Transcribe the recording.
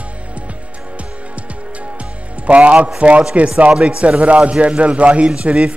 पाक फौज के साबिक सरबराह जनरल राहील शरीफ।